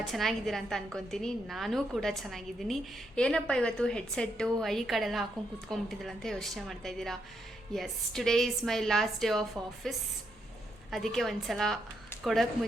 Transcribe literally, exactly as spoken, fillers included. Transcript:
ಚೆನ್ನಾಗಿದ್ದೀರಾ ಅಂತ ಅನ್ಕೊತೀನಿ. ನಾನು ಕೂಡ ಚೆನ್ನಾಗಿದ್ದೀನಿ. ಏನಪ್ಪ ಇವತ್ತು headset, I ಕಾರ್ಡೆಲ್ಲ ಹಾಕೊಂಡು ಕೂತ್ಕೊಂಡ್ಬಿಟ್ಟಿದ್ದಲ್ಲ ಅಂತ ಯೋಚನೆ ಮಾಡ್ತಾ ಇದ್ದೀರಾ? Yes, today is my last day of office. ಅದಕ್ಕೆ ಒಂದು ಸಲ ಕೊಡೋಕ್ಕೆ.